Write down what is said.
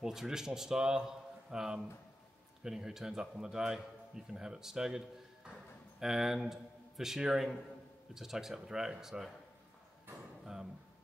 Or traditional style, depending who turns up on the day, you can have it staggered. And for shearing, it just takes out the drag. So.